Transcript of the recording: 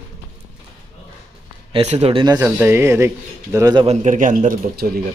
ऐसे थोड़ी ना चलता है ये। देख, दरवाज़ा बंद करके अंदर बकचोदी कर।